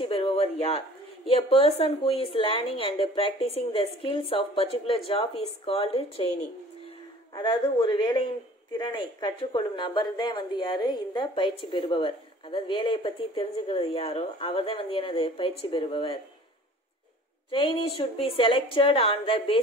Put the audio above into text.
பெறுபவர் யார்? A person who is learning and practicing the skills of particular job is called trainee. அதாவது ஒரு வேலையின் திறனை கற்றுக்கொள்ளும் நபர் தான் வந்து யார்? இந்த பயிற்சி பெறுபவர். அதாவது வேலையை பற்றி தெரிஞ்சுக்கிறது யாரோ அவர் தான் வந்து எனது பயிற்சி பெறுபவர். Trainee should be selected on the